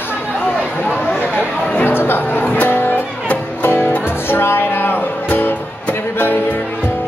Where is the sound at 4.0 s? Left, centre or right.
Left.